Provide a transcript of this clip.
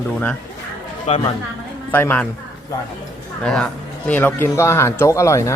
ดูนะ ไส้มัน ไส้มัน ได้ครับ นะฮะนี่เรากินก็อาหารโจ๊กอร่อยนะ